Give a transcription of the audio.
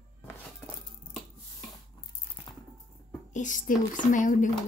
It still smell new.